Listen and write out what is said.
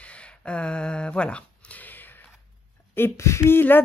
Voilà. Et puis la